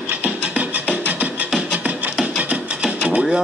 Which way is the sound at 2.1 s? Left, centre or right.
Right.